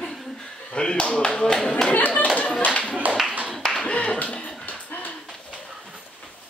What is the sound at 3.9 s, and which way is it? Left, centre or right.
Clapping, left.